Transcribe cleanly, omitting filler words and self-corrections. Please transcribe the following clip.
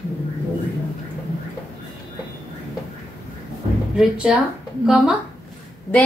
Richa, comma.